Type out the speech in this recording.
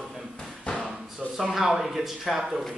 With him. So somehow it gets trapped over